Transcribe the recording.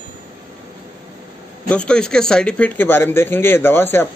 दोस्तों, इसके side effect के बारे में देखेंगे। ये दवा से आप।